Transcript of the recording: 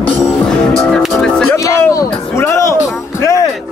¡Tiempo! ¡Jurado! ¡3!